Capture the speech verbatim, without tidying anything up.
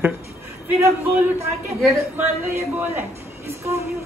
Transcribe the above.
फिर हम बॉल उठा के, मान लो ये बॉल है, इसको हम यूं।